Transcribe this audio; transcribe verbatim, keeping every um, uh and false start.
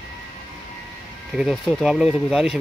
ठीक है दोस्तों, तो आप लोगों से गुजारिश है।